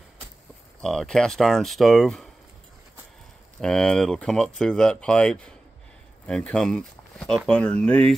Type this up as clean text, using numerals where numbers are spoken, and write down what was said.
Cast iron stove, and it'll come up through that pipe and come up underneath.